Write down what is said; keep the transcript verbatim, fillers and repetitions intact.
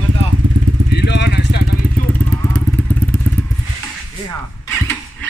Kata, bila nak start tak boleh cup. Ha. Eh ha.